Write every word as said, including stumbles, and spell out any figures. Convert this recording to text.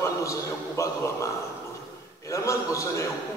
Quando se ne è occupato la Marmor, e la Marmor se ne è occupata.